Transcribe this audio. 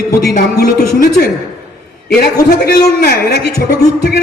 মোদী নামগুলো তো শুনেছেন। এরা কোথা থেকে লোন নেয়? এরা কি ছোট গ্রুপ থেকে?